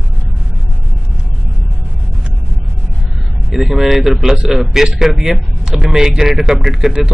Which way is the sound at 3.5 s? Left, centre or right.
Centre.